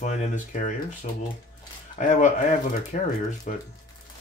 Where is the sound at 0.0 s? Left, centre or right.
Left.